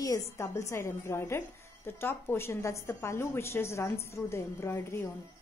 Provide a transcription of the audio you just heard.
Is double side embroidered. The top portion, that's the pallu, which just runs through the embroidery on.